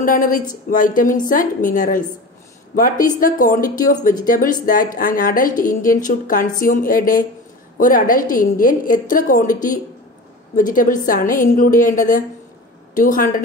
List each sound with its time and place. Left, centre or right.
0.0 s a woman's voice: left